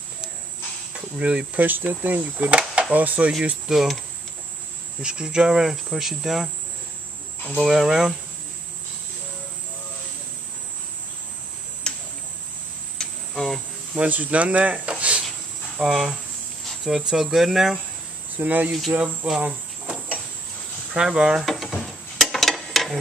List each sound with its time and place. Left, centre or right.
0.9 s speech: centre
1.6 s speech: right
3.6 s speech: centre
5.0 s cricket: centre
7.5 s cricket: centre
11.9 s cricket: centre
13.9 s speech: right
15.8 s speech: centre
16.8 s cricket: centre
18.4 s speech: right
19.4 s cricket: right
20.9 s cricket: centre
21.5 s a sound: centre